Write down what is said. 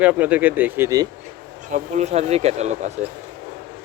আপনাদেরকে দেখিয়ে দিই, সবগুলো শাড়ির ক্যাটালগ আছে।